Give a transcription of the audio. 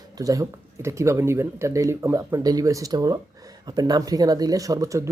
তো যাই হোক, এটা কীভাবে নেবেন, এটা আপনার ডেলিভারি সিস্টেম হলো আপনার নাম ঠিকানা দিলে সর্বোচ্চ।